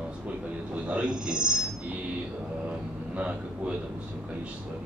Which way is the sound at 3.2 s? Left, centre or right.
Right.